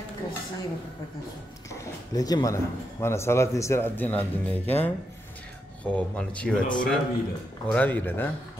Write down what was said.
Красиво преподнесу. Lekin mana салатный сыр отдельно отдельно ekan. Xo'p, mana chivachisi. O'rab yeyiladi. O'rab yeyiladi.